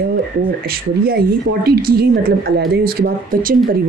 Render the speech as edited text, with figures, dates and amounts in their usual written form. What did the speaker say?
और ऐश्वर्या ही स्पॉटेड की गई, मतलब अलहदा ही। उसके बाद बच्चन परिवार।